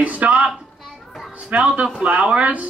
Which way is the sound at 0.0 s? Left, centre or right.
Right.